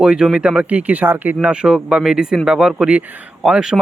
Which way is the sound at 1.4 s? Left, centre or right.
Centre.